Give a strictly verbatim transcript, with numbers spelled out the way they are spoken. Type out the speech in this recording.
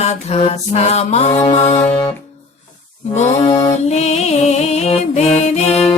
ধা সা মা মা বলে দে রে।